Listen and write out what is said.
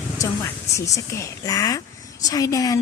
จังหวัดศรีสะเกษและชายแดน